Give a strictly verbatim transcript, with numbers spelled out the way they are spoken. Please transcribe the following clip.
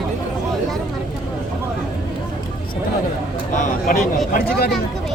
எல்லாரும் மறக்காம. படிச்சு காட்டுங்க.